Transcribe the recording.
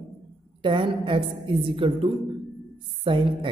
Tan x is equal to sin x।